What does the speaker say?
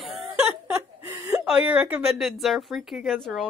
All your recommendeds are freaking casserole.